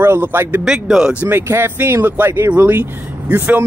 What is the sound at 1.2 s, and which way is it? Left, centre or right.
Speech, right.